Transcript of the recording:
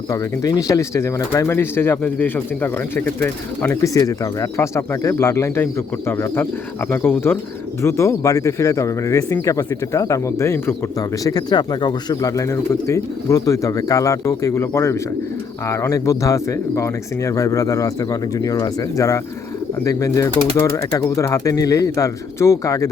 হবে। কিন্তু ইনিশিয়াল স্টেজে, মানে প্রাইমারি স্টেজে আপনি যদি এইসব চিন্তা করেন, সেক্ষেত্রে অনেক পিছিয়ে যেতে হবে। অ্যাট ফার্স্ট আপনাকে ব্লাড লাইনটা ইমপ্রুভ করতে হবে, অর্থাৎ আপনার কবুতর দ্রুত বাড়িতে ফিরাইতে হবে, মানে রেসিং ক্যাপাসিটিটা তার মধ্যে ইমপ্রুভ করতে হবে। সেক্ষেত্রে আপনাকে অবশ্যই ব্লাড লাইনের প্রতি গুরুত্ব দিতে হবে। কালার, টোক এগুলো পরের বিষয়। আর অনেক বোদ্ধা আছে বা অনেক সিনিয়র ভাই ব্রাদারও আছে বা অনেক জুনিয়রও আছে, যারা দেখবেন যে একটা কবুতর হাতে নিলেই তার চোখ আগে।